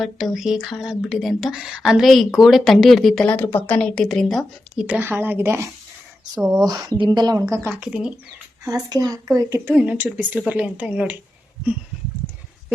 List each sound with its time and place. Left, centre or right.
0.0 s speech: centre
3.2 s speech: left
3.8 s speech: centre
4.9 s a woman's voice: right
6.6 s speech: right
7.7 s speech: centre
8.6 s speech: right
9.8 s a woman's voice: centre